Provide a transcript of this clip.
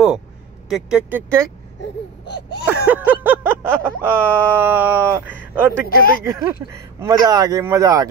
के के के के। ओ टिक टिक, मजा आ गया, मजा आ गया।